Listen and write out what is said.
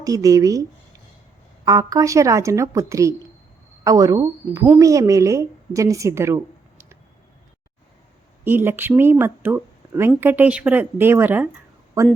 ದೇವಿ ಆಕಾಶರಾಜನ ಪುತ್ರಿ. ಅವರು ಭೂಮಿಯ ಮೇಲೆ ಜನಿಸಿದರು. ಈ ಲಕ್ಷ್ಮೀ ಮತ್ತು ವೆಂಕಟೇಶ್ವರ ದೇವರ ಒಂದು.